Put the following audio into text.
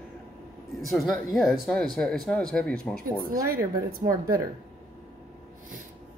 So it's not, yeah, it's not as heavy as most porters. It's lighter, but it's more bitter.